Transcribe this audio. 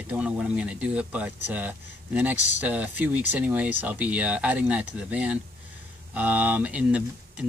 I don't know when I'm going to do it, but in the next few weeks anyways, I'll be adding that to the van. In the